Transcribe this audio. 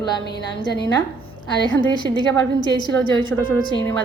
আমি নাম জানি না। আর এখান থেকে সিদ্দিকা পারভিন চেয়েছিল যে ওই ছোটো ছোটো চিংড়ি মাছ।